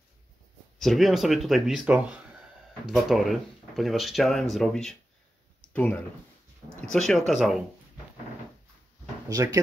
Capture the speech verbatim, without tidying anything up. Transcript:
Zrobiłem sobie tutaj blisko dwa tory, ponieważ chciałem zrobić tunel. I co się okazało? Że kiedy